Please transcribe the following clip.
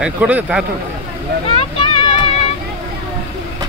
കൊടു ടാറ്റ.